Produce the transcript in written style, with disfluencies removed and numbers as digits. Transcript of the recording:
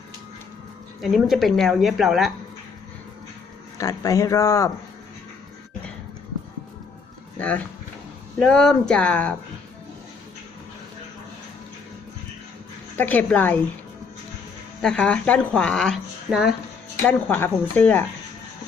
อันนี้มันจะเป็นแนวเย็บเราละ กัดไปให้รอบ นะ เริ่มจาก ตะเข็บไหล่ นะคะ ด้านขวานะ ด้านขวาของเสื้อ